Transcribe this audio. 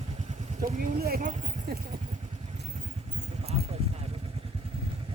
ชมวิวเรื่อยครับ